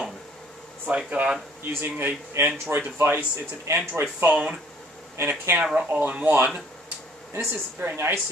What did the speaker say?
It's like using an Android device. It's an Android phone and a camera all in one. And this is very nice.